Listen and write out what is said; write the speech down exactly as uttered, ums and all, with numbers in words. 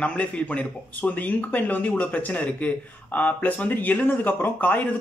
நம்மளே ஃபீல் பண்ணியிருப்போம். ஸோ இந்த இங்க் பெனில் வந்து இவ்வளோ பிரச்சனை இருக்குது. ப்ளஸ் வந்து எழுதுனதுக்கப்புறம் காயறதுக்கு.